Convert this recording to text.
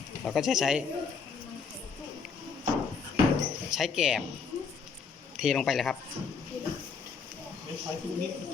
เราก็จะใช้แกบ เทลงไปเลยครับ